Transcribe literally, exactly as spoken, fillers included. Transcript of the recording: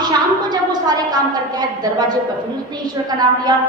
शाम को जब वो सारे काम करके आए दरवाजे पर फिर उसने ईश्वर का नाम लिया।